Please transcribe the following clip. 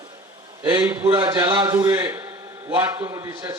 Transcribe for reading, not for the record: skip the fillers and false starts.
এই পুরা জেলা জুড়ে ওয়ার্ড কমিটি শেষ।